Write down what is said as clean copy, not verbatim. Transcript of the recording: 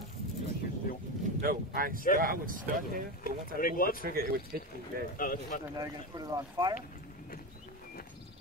No, I would start here, but once I pulled the trigger, it would take me there. So now you're going to put it on fire.